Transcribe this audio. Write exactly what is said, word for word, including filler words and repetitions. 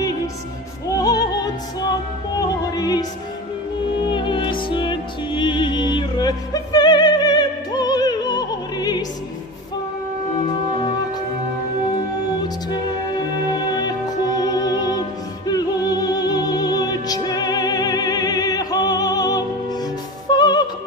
Fons amoris, me sentire ve doloris, fac ut tecum luceam, fac.